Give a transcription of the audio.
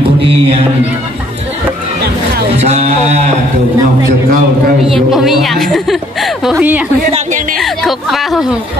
ຜູ້ນີ້ ສາທຸ ຍົກສະເກົ້າເຈົ້າ ບໍ່ມີຫຍັງ ບໍ່ມີຫຍັງ ຄົກເປົ້າ.